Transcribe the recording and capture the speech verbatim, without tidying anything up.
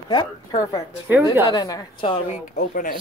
Yep, perfect. Leave Here we go. that in there till we open it.